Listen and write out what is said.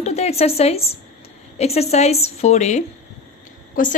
To the exercise 4A. Question.